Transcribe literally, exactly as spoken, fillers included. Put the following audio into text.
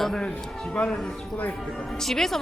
이거는 집안에서 치고 다니기 좋겠다. 집에서.